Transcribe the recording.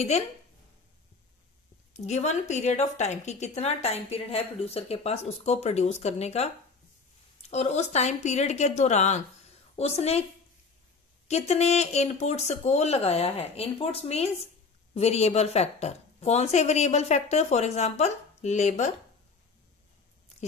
Within given period of time, कि कितना time period है प्रोड्यूसर के पास उसको प्रोड्यूस करने का, और उस टाइम पीरियड के दौरान उसने कितने इनपुट्स को लगाया है। Inputs means variable factor. कौन से variable factor? For example labour.